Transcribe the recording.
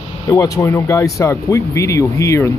Hey, what's going on, guys? A quick video here on